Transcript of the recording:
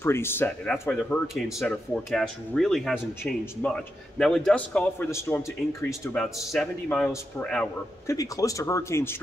Pretty set, and that's why the Hurricane Center forecast really hasn't changed much. Now, it does call for the storm to increase to about 70 miles per hour. Could be close to hurricane strength.